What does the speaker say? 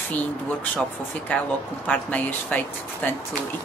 Fim do workshop vou ficar logo com um par de meias feito, portanto, e